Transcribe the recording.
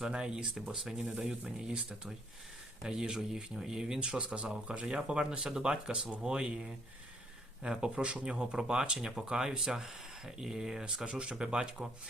Свиней їсти, бо свині не дають мені їсти той їжу їхню. І він що сказав? Каже: "Я повернуся до батька свого і попрошу в нього пробачення, покаюся і скажу, щоб батько